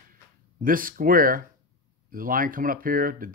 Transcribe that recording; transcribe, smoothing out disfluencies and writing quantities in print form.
This square, the line coming up here, the